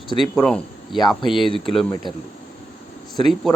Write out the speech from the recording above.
శ్రీపురం 55 కిలోమీటర్లు. శ్రీపురం.